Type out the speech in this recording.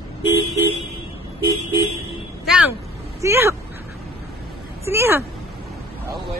Cang, siap. Sini ya.